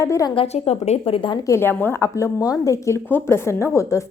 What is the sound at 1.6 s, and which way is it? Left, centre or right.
Speech, left.